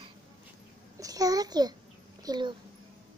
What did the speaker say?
Jileu lagi ya? Jileu.